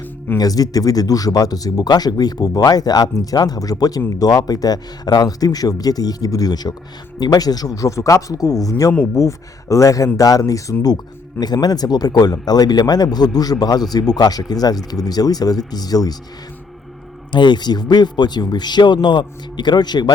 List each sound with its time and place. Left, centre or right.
0.3 s speech: left
10.9 s speech: left
17.3 s speech: left